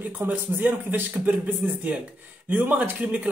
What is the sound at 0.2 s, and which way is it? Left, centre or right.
Speech, right.